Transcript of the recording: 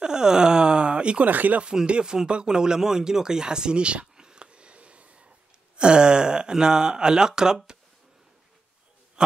Iko na khilafu ndefu mpaka kuna ulama wengine wakaihasinisha. Na al-aqrab.